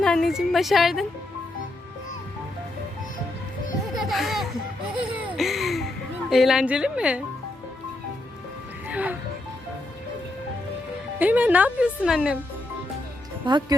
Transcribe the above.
Anneciğim, başardın. Eğlenceli mi? Eymen, ne yapıyorsun annem? Bak.